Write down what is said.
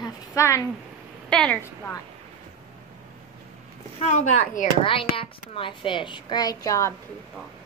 Have to find a better spot. How about here, right next to my fish? Great job, people.